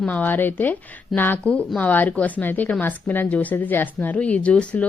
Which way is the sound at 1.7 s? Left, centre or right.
Left.